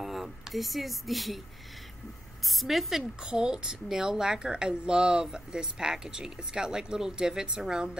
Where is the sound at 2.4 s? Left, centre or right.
Centre.